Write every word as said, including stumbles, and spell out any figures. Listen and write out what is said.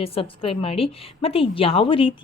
Subscribe ಮಾಡಿ. ಮತ್ತು ಯಾವ ರೀತಿ.